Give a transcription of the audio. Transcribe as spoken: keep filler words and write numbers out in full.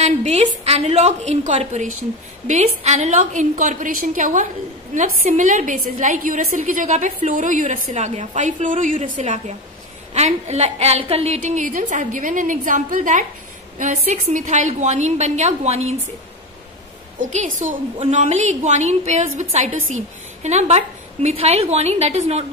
And base analog incorporation. Base analog incorporation क्या हुआ, मतलब similar bases like uracil की जगह पे फ्लोरो यूरासिल आ गया, five fluoro uracil आ गया। And alkylating agents, I have given an example that six methyl guanine बन गया ग्वानिन से। Okay, so normally guanine pairs with cytosine, है ना, but methyl guanine that is not.